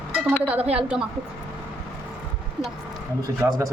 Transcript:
তো তোমাদের দাদাভাই আলুটা মাখুক না। আলু সে গাছ গাছ।